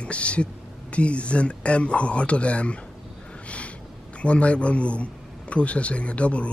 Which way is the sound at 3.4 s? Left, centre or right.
Left.